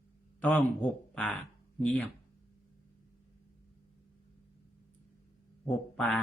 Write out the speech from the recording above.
ต้องหุบปากเงียบ หุบปา